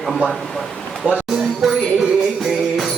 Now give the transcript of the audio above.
அம்பாள். வசும் பொய்கை.